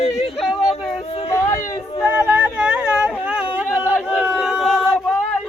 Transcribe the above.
Xalam ölsün, ay ölsün. Yanaşın xalam, ay.